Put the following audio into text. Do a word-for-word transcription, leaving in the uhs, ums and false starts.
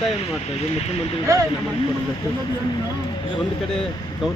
ಒತ್ತಾಯವನ್ನು ಮಾಡ್ತಾ ಇದ್ದೀವಿ, ಮುಖ್ಯಮಂತ್ರಿ ರಾಜೀನಾಮೆ ಕೊಡಬೇಕು. ಒಂದು ಕಡೆ.